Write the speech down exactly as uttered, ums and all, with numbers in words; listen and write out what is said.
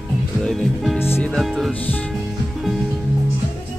Εδώ είναι η πισίνα τους.